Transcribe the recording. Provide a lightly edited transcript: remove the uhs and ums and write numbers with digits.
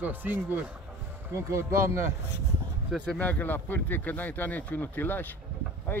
Singur, încă o doamnă să se meargă la pârtie, că n-a intrat niciun utilaj. Aici.